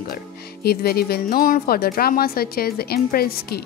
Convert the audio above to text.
He is very well known for the drama such as The Empress Ki.